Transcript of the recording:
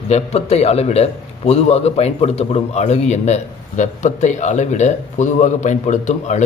வெப்பத்தை அளவிட பொதுவாக பயன்படுத்தப்படும் அலகு என்ன? வெப்பத்தை அளவிட பொதுவாக பயன்படுத்தும் அலகு.